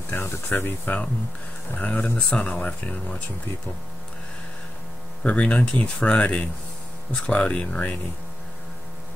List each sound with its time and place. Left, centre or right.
0.1 s speech: left
0.8 s speech: left
5.2 s speech: left